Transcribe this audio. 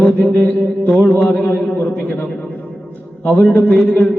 ഏഫോദിന്റെ തോൾവാറുകളിൽ ഉറപ്പിക്കണം. അവരുടെ പേരുകൾ